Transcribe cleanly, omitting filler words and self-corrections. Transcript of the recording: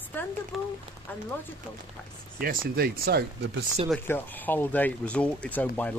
Understandable and logical prices. Yes, indeed. So, the Basilica Holiday Resort, it's owned by